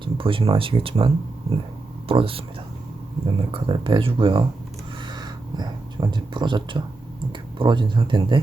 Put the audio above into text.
지금 보시면 아시겠지만 네, 부러졌습니다. 메모리 카드를 빼주고요. 네, 지금 완전히 부러졌죠? 이렇게 부러진 상태인데.